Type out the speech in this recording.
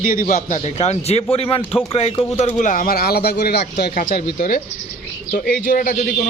দিয়ে দিব আপনাদের, কারণ যে পরিমাণ ঠোকরা এই কবুতরগুলো আমার আলাদা করে রাখতে হয় খাঁচার ভিতরে। তো এই জোড়াটা যদি কোনো